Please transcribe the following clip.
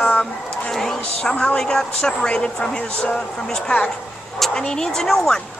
And somehow he got separated from his pack, and he needs a new one.